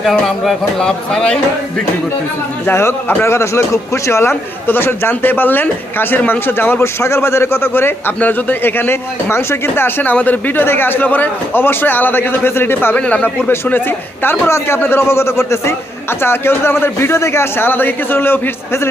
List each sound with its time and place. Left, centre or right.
0.0 s speech: centre
2.6 s a man's voice: left
13.0 s speech: centre
13.2 s a man's voice: left